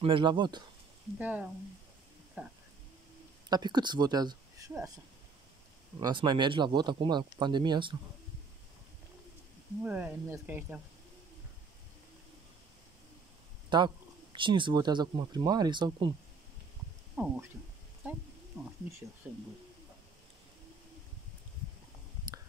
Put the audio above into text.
Mergi la vot? Da, da. Dar pe cât se votează? 6. Să mai mergi la vot acum, cu pandemia asta? Nu, nu că ăștia. Da, cine se votează acum? Primarii sau cum? Nu știu. Stai, nu știu, nici eu, singur.